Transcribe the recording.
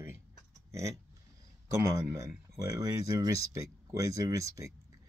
Eh? Come on, man. Where is the respect? Where is the respect?